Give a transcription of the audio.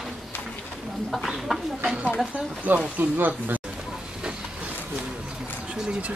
لا طول الوقت. Şöyle geçelim.